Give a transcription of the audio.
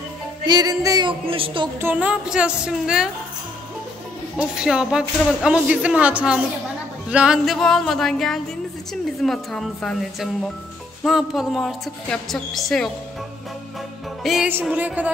Yerinde yokmuş doktor. Ne yapacağız şimdi? Of ya, baktıramadık ama bizim hatamız. Randevu almadan geldiğimiz için bizim hatamız anneciğim bu. Ne yapalım artık? Yapacak bir şey yok. Şimdi buraya kadar.